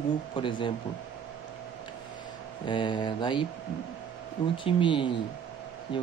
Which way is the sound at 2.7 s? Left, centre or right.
Left.